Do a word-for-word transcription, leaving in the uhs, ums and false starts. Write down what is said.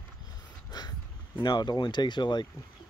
No, it only takes her like